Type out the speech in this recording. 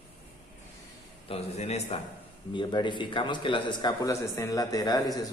Entonces en esta verificamos que las escápulas estén lateral y se